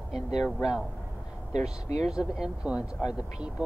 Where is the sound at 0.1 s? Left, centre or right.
Centre.